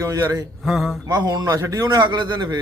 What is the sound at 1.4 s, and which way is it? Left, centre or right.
Speech, right.